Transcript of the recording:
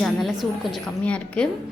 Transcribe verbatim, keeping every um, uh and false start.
அதனால் சூடு கொஞ்சம் கம்மியாக இருக்குது.